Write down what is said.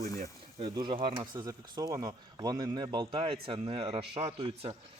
Дуже гарно все зафіксовано, вони не болтаються, не розшатуються.